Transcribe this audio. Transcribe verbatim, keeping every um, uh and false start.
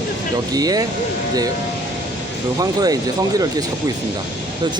여기에 이제 그 황소의 이제 성기를 이렇게 잡고 있습니다. 그래서.